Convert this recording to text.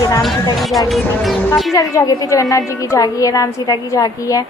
राम सीता की झांकी थी, काफ़ी सारी झांकी थी, जगन्नाथ जी की झांकी है, राम सीता की झांकी है।